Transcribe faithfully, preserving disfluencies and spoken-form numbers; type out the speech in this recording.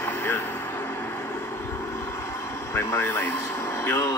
Yun. Primary lines. Yun.